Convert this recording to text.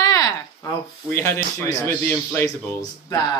Oh, We had issues with the inflatables.